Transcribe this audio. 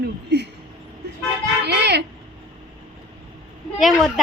ఏం వద్దా?